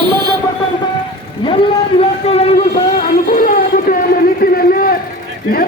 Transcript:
ಸಂಬಂಧಪಟ್ಟಂತ ಎಲ್ಲ ಇಲಾಖೆಗಳಿಗೂ ಸಹ ಅನುಕೂಲವಾಗುತ್ತೆ ಎಂಬ ನಿಟ್ಟಿನಲ್ಲಿ.